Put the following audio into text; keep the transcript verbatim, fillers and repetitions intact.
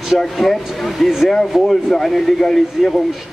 Jackett, die sehr wohl für eine Legalisierung